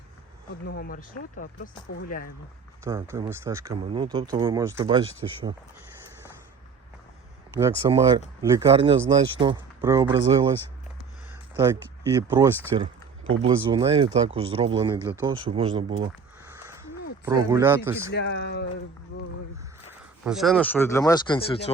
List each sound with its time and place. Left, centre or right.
0.6 s speech: left
2.8 s speech: centre
7.8 s speech: centre
11.5 s speech: centre
17.2 s speech: centre
18.1 s speech: left
19.9 s speech: centre